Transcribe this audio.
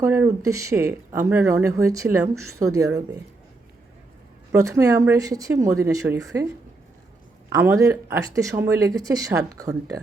করার উদ্দেশ্যে আমরা রওনা হয়েছিলাম সৌদি আরবে। প্রথমে আমরা এসেছি মদিনা শরীফে। আমাদের আসতে সময় লেগেছে 7 ঘন্টা।